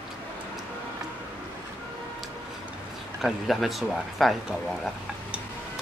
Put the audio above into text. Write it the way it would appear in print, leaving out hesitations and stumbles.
看鱼都还没吃完，饭也搞完了。